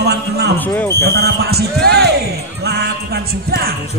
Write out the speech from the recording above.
Lawan 6. Sementara Pak Sidik lakukan sudah.